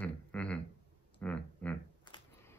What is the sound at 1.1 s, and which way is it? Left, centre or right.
Computer keyboard, centre.